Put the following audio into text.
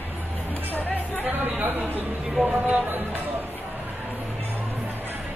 看到你哪里经过看到。